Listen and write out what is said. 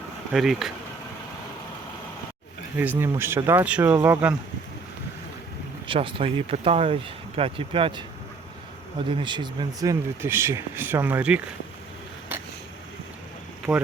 Рік. Візьмемо ще Дачію Логан. Часто її питають. 5,5, 1,6 бензин, 2007 рік.